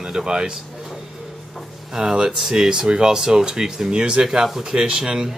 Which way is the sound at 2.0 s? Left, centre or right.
Centre.